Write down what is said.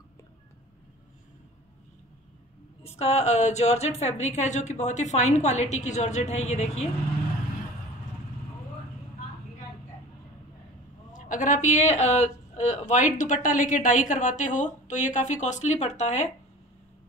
इसका georgette fabric है जो कि बहुत ही फाइन क्वालिटी की जॉर्जेट है। ये देखिए, अगर आप ये वाइट दुपट्टा लेके डाई करवाते हो तो ये काफ़ी कॉस्टली पड़ता है।